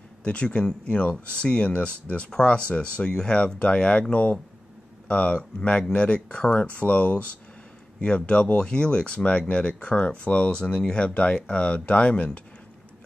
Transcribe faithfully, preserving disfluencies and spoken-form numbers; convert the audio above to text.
That you can, you know, see in this, this process. So you have diagonal uh, magnetic current flows, you have double helix magnetic current flows, and then you have di uh, diamond.